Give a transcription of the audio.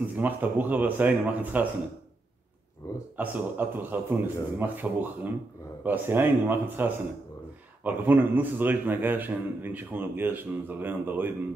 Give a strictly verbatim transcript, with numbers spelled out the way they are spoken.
אונז געמאכט א בחור והשיאנו, מאכן אונז חתונה. וואס? אתה בחרתנו, האסט אונז געמאכט פאר בחורים, והשיאנו, מאכן אונז חתונה. על כל פנים, נשא את ראש בני גרשון, ווינטש איך אן ר' גרשון זאל ווערן דערהויבן.